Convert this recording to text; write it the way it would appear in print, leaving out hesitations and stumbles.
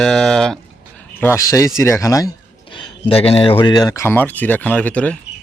রাজশাহী চিড়িয়াখানায় দেখেন এই হরিণের খামার চিড়িয়াখানার ভিতরে।